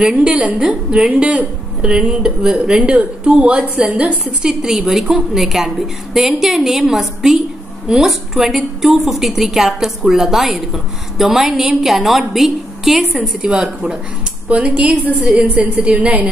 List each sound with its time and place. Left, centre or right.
0.0 s a woman's voice: centre
4.4 s a woman's voice: centre